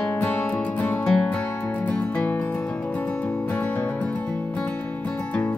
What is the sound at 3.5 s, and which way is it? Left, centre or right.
Music, centre.